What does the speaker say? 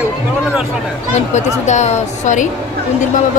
गणपतीसुद्धा, sorry, उंदीर मामा.